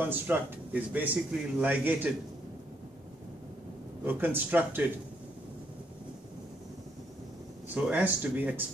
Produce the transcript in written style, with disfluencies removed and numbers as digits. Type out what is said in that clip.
Construct is basically ligated or constructed so as to be